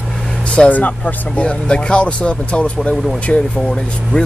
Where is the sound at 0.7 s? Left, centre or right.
Left.